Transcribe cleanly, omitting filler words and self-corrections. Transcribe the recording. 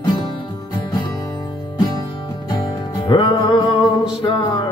From a star.